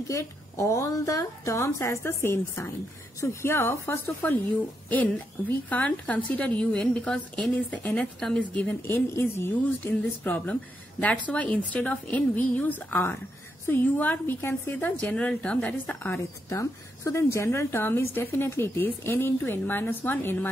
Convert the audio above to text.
Get all the terms as the same sign. So here first of all un, we can't consider un because n is the nth term is given, n is used in this problem. That's why instead of n we use r. So ur we can say the general term, that is the rth term. So then general term is definitely it is n into n minus 1, n